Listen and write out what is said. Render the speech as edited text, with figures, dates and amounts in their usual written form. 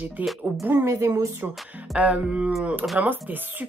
J'étais au bout de mes émotions. Vraiment, c'était super.